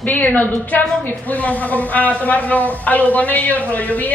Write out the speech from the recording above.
Vine, nos duchamos y fuimos a tomarnos algo con ellos, rollo.